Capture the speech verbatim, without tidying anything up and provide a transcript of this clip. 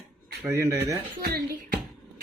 Present అయితే. చూడండి.